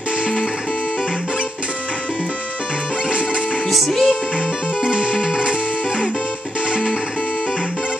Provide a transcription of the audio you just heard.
You see?